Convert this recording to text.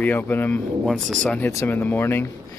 Reopen them once the sun hits them in the morning.